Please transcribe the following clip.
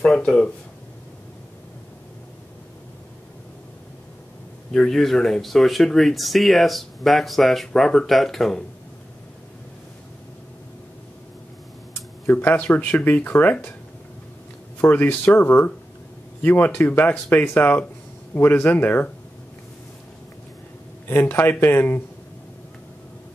Front of your username. So it should read cs \robert.cone. Your password should be correct. For the server, you want to backspace out what is in there and type in